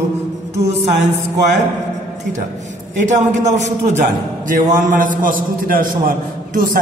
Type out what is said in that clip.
Two sine square theta. এটা আমরা কিন্তু আমার সূত্র জানি যে 1 minus cos 2 theta সমান 2।